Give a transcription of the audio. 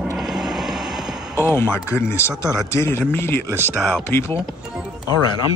Oh my goodness, I thought I did it immediately style, people. All right, I'm